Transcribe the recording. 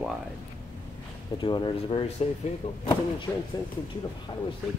Wide. The 200 is a very safe vehicle. It's an Insurance Institute of Highway Safety.